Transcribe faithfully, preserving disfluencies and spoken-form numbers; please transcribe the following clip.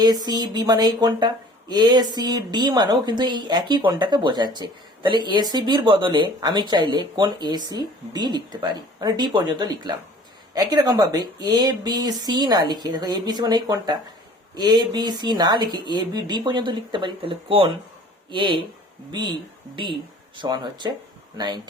C B মানে এই কোণটা, A C D মানেও কিন্তু এই একই কোণটাকে বোঝাচ্ছে। তাহলে এ সি বির বদলে আমি চাইলে কোণ A C D লিখতে পারি, মানে ডি পর্যন্ত লিখলাম। একই রকম ভাবে A B C না লিখে, দেখো, A B C মানে এই কোণটা, A B C না লিখে A B D পর্যন্ত লিখতে পারি। তাহলে কোণ A B D সমান হচ্ছে নাইনটি।